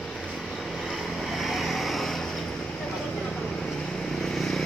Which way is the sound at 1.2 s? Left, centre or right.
Centre.